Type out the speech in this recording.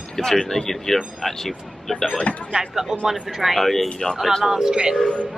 Considering that you don't actually look that way. No, but on one of the trains. Oh yeah, you are. On our last trip.